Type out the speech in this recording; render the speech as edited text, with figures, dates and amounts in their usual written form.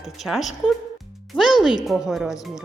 Чашку великого розміру.